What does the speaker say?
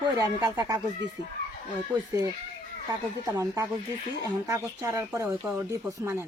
কইরে আমি কালকা কাগজ দিছি, ওই কইছে কাগজ দিতাম, আমি কাগজ দিছি। এখন কাগজ ছাড়ার পরে ওই ডিভোর্স মানে।